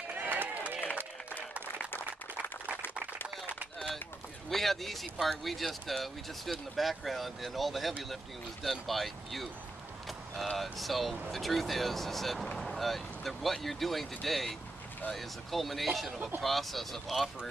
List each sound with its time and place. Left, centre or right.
0.1 s run: right
4.5 s speech: centre
10.0 s vehicle: centre
10.6 s speech: centre